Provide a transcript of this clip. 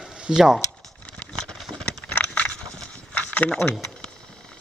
Ja. Den, oj.